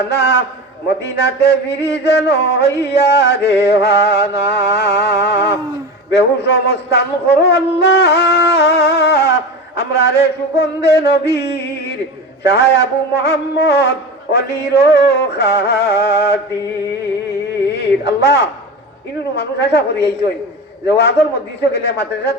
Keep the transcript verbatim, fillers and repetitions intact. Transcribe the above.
না মদিনাতে ফিরি যেন হইয়া রেহানা। বেহুশ মস্তান করো আল্লাহ, আমরা রে সুগন্ধে নবীর শাহ আবু মোহাম্মদ অলির খাতির। আল্লাহ, ইনুনু মানুষ আশা করি আইসইন যে ওয়াজর মধ্যে গেলে মাদ্রাসা।